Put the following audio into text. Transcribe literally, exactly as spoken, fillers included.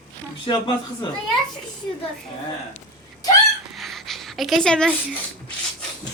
Bir şey yapmaz kızım. Ayağı sıkışıyordu. He. Arkadaşlar ben.